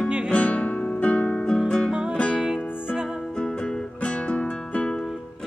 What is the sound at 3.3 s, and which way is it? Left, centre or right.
Music, left.